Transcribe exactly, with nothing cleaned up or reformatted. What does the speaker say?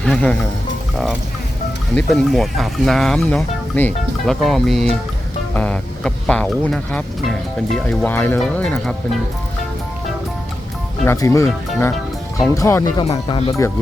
ครับ อันนี้เป็นหมวดอาบน้ำเนาะนี่แล้วก็มี เอ่อกระเป๋านะครับเนี่ยเป็น DIY เลยนะครับ เป็น งานฝีมือนะ ของทอดนี่ก็มาตามระเบียบ.